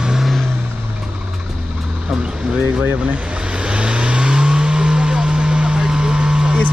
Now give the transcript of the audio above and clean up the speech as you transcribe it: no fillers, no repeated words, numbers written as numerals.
अब विवेक भाई अपने। इस।